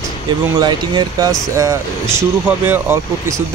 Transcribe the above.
এবং লাইটিংয়ের কাজ শুরু হবে অল্প কিছু।